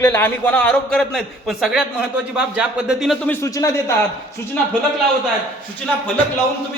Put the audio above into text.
आम्ही कोणा आरोप करत नाहीत, पण सगळ्यात महत्वाची बाब, ज्या पद्धतीनं तुम्ही सूचना देत आहात, सूचना फलक लावत आहात, सूचना फलक लावून तुम्ही.